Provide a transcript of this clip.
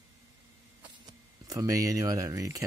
For me anyway, I don't really care.